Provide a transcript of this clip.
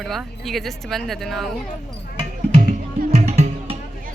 ನೋಡುವ. ಈಗ ಜಸ್ಟ್ ಬಂದದ್ದು ನಾವು.